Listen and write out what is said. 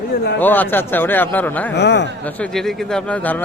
ও আচ্ছা আচ্ছা, ওটাই আপনারও না? হ্যাঁ। দর্শক, যেটি কিন্তু আপনার ধারণা।